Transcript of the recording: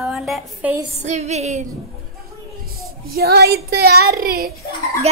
അവന്റെ face reveal. ഇത് ആര്?